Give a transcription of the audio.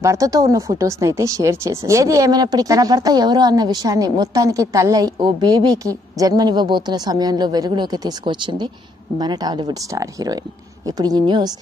భర్తతో ఉన్న ఫొటోస్ అయితే షేర్ చేసేది. ఏది ఏమైనప్పటికీ తన భర్త ఎవరో అన్న విషయాన్ని మొత్తానికి తల్లై ఓ బేబీకి జన్మనివ్వబోతున్న సమయంలో వెలుగులోకి తీసుకొచ్చింది మన టాలీవుడ్ స్టార్ హీరోయిన్. ఇప్పుడు ఈ న్యూస్.